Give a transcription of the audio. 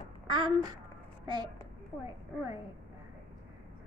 Wait, wait, wait.